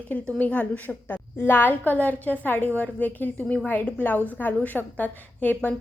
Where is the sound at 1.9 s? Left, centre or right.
Left.